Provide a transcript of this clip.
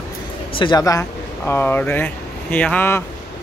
से ज़्यादा है। और यहाँ।